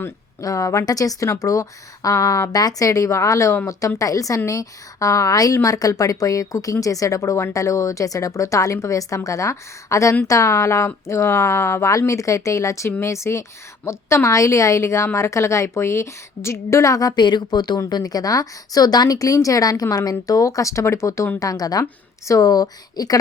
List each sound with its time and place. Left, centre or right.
0.4 s a woman's voice: left
0.9 s a woman's voice: left
11.9 s a woman's voice: left
17.7 s a woman's voice: left
21.3 s a woman's voice: left